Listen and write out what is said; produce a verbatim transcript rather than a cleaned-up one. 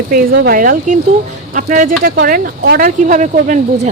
পেজও viral. কিন্তু আপনারা যেটা করেন, অর্ডার কিভাবে করবেন বুঝেন।